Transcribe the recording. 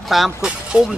តាមគ្រប់ភូមិ។